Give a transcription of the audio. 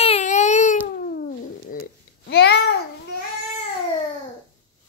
No, no.